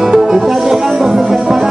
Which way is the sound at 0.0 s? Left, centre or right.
Centre.